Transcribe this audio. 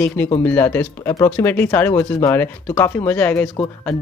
देखने को मिल जाता है। अप्रॉक्सीमेटली सारे वॉचेस में आ रहे हैं, तो काफ़ी मज़ा आएगा इसको।